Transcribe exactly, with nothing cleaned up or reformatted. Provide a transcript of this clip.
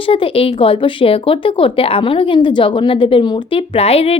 সাথে এই গল্প শেয়ার করতে করতে আমারও কিন্তু জগন্নাথ দেবের মূর্তি প্রায় রেডি।